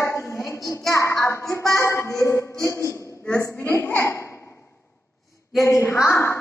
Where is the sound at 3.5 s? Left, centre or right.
Left.